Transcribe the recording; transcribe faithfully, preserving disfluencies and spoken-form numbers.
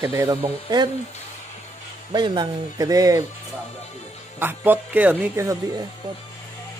Kede don bong en. Banyak nang kede ah pot ke ni ke sadi eh pot.